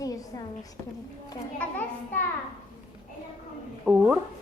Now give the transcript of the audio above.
Ur.